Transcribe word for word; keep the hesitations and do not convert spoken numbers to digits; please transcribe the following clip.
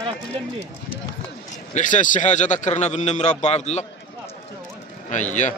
اللي احتاج شي حاجة ذكرنا بالنمرة أبو عبد الله. اييه.